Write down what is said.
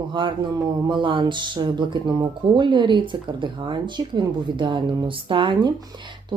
Гарному меланж блакитному кольорі. Це кардиганчик, він був в ідеальному стані.